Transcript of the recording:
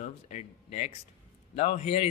And next. Now here